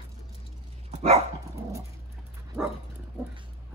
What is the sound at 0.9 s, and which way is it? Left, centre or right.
Dog, right.